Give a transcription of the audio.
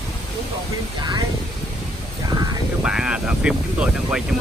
Các bạn à, đoàn phim chúng tôi đang quay trong.